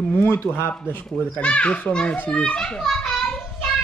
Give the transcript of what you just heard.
Muito rápido as coisas, cara. Impressionante isso.